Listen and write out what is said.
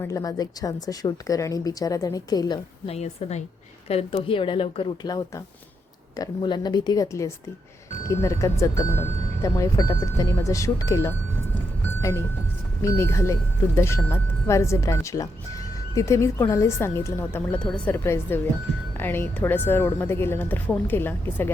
म्हटलं माझं एक छानसं शूट कर आणि बिचारा त्याने केलं. नाही असं नाही, कारण तोही एवढ्या लवकर उठला होता, कारण मुलांना भीती घातली असती की नरकात जातं म्हणून. त्यामुळे फटाफट त्यांनी माझं शूट केलं आणि मी निघाले वृद्धाश्रमात वारजे ब्रँचला. तिथे मी कोणालाही सांगितलं नव्हतं, म्हटलं थोडं सरप्राईज देऊया. आणि थोडंसं रोडमध्ये गेल्यानंतर फोन केला की सगळ्या.